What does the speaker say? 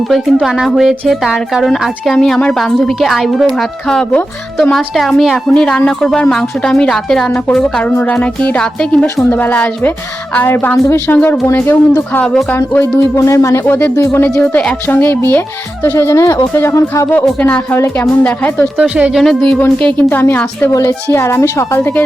দুটোই কিন্তু আনা হয়েছে, তার কারণ আজকে আমি আমার বান্ধবীকে আইবুড়ো ভাত খাওয়াবো। তো মাছটা আমি এখনই রান্না করবো আর মাংসটা আমি রাতে রান্না করবো, কারণ ওরা নাকি রাতে কিংবা সন্ধ্যাবেলা আসবে। আর বান্ধবীর সঙ্গে ওর বোনেকেও কিন্তু খাওয়াবো, কারণ ওই দুই বোনের মানে ওদের দুই বোনের যেহেতু একসঙ্গেই বিয়ে, তো সেই জন্য ওকে যখন খাওয়াবো ওকে না খাওয়ালে কেমন দেখায়। তো সেই জন্য দুই বোনকেই কিন্তু আমি আসতে বলেছি। আর আমি সকাল থেকে